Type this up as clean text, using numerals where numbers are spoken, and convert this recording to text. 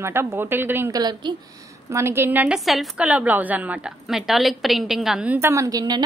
అనమాట. Bottle green కలర్కి మనకి ఏంటంటే self colour blouse అనమాట. మెటాలిక్ ప్రింటింగ్ అంతా మనకి ఏంటంటే.